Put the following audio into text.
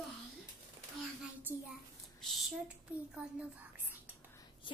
I have an idea. Should we go on the wrong side?